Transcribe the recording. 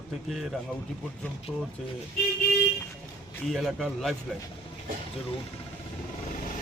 থেকে রাঙাউটি পর্যন্ত যে এই এলাকার লাইফ লাইন যে রোড।